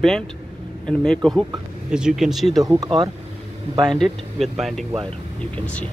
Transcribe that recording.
Bend and make a hook. As you can see, the hook are binded with binding wire. You can see.